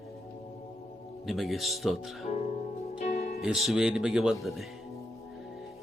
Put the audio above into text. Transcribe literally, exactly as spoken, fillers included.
ನಿಮಗೆ ಸ್ತೋತ್ರ. ಯೇಸುವೇ, ನಿಮಗೆ ವಂದನೆ.